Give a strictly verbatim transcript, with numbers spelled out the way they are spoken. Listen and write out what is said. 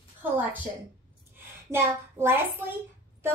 collection. Now, lastly, the